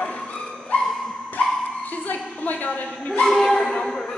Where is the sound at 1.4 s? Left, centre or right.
Left.